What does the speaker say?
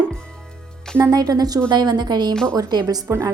നന്നായിട്ടൊന്ന് ചൂടായി വന്ന് കഴിയുമ്പോൾ 1 ടേബിൾ സ്പൂൺ.